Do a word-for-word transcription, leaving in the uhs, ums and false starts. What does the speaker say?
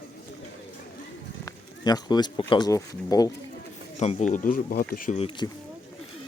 Я колись показував футбол, там було дуже багато чоловіків.